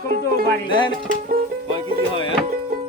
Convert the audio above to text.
দেখেন কয় কেজি হয়? হ্যাঁ।